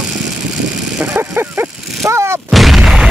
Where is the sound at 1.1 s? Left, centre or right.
Right.